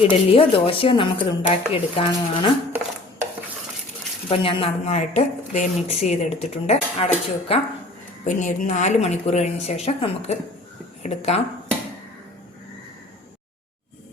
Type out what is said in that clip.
ഇഡലിയോ ദോശയോ നമുക്കിത് ഉണ്ടാക്കിയെടുക്കാവുന്നതാണ്. അപ്പം ഞാൻ നന്നായിട്ട് ഇതേ മിക്സ് ചെയ്തെടുത്തിട്ടുണ്ട്. അടച്ചു വെക്കാം. പിന്നെ ഒരു 4 മണിക്കൂർ കഴിഞ്ഞ ശേഷം നമുക്ക് എടുക്കാം.